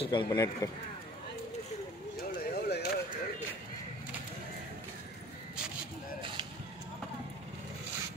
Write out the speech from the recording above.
Bannerghatta.